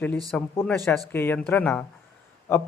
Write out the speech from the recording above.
संपूर्ण शासकीय यंत्रणा.